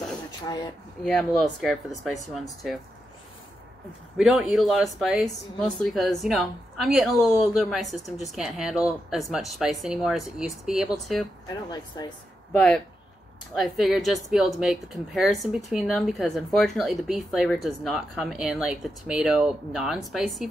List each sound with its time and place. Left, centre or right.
0.5 s speech: centre
1.0 s speech: centre
4.2 s speech: centre
11.4 s speech: centre
12.5 s speech: centre